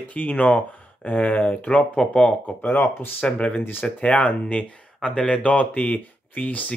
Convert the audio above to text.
Troppo poco, però ha pur sempre 27 anni, ha delle doti fisiche.